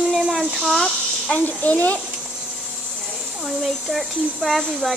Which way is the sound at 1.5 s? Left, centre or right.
Left.